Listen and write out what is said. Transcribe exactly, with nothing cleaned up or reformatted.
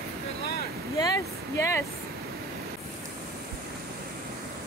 Good line. Yes, yes.